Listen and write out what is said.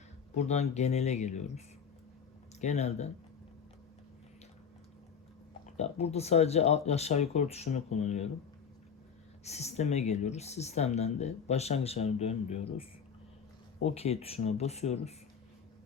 Buradan genele geliyoruz. Genelden ya burada sadece aşağı yukarı tuşunu kullanıyorum. Sisteme geliyoruz. Sistemden de başlangıç ayarına dön diyoruz. OK tuşuna basıyoruz.